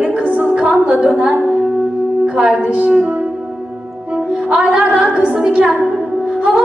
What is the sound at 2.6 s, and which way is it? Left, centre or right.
Speech, right.